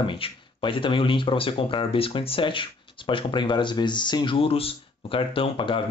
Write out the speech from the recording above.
Vai ter também o link para você comprar o B57. Você pode comprar em várias vezes sem juros, no cartão, pagar